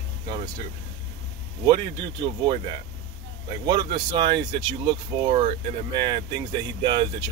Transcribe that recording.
Comments too. What do you do to avoid that? Like, what are the signs that you look for in a man, things that he does that you're